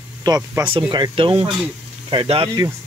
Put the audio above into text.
Top, passamos cartão, cardápio.